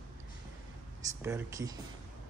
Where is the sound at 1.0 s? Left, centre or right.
Centre.